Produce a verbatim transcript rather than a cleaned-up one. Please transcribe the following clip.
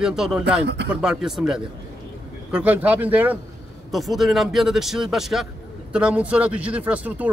Tonë online për të marrë pjesë në mbledhje. Kërkojmë të hapin derën, të futemi në ambientet e Këshillit Bashkiak, të na mundsojnë aty gjithë infrastrukturën.